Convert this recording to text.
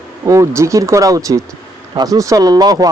ও জিকির করা উচিত। রাসূল সাল্লাল্লাহু।